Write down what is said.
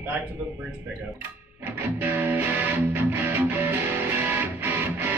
Back to the bridge pickup.